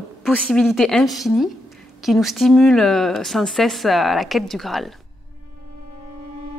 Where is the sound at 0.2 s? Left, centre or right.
Centre.